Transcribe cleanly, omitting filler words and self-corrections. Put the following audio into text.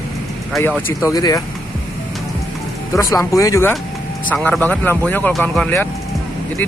Kayak Ochito gitu ya. Terus lampunya juga sangar banget lampunya kalau kawan-kawan lihat. Jadi